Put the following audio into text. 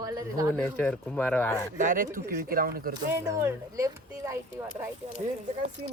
भुवनेश्वर कुमार वाळा. डायरेक्ट तू किवी लावणी करतो. Left, right, right.